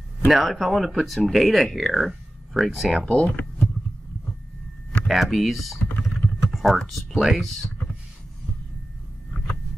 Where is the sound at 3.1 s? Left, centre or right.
Left.